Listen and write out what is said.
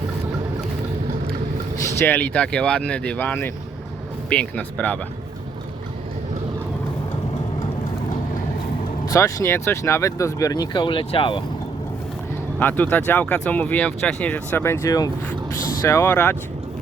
Ścieli takie ładne dywany. Piękna sprawa. Coś nie coś nawet do zbiornika uleciało. A tu ta działka, co mówiłem wcześniej, że trzeba będzie ją przeorać.